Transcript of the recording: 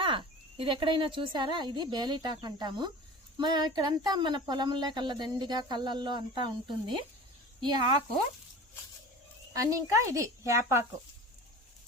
ఇది ఎక్కడైనా చూసారా? ఇది బేలిటాక్ అంటాము. ఇక్కడంతా మన పొలంలో కల్లా దండిగా కళ్ళల్లో అంతా ఉంటుంది ఈ ఆకు. అని ఇంకా ఇది వేపాకు.